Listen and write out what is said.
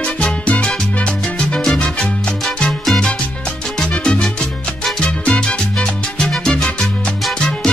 (no speech)